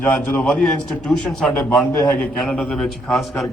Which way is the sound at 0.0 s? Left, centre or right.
Left.